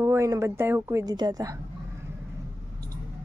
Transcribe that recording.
હોય ને બધાએ હુકવી દીધા હતા.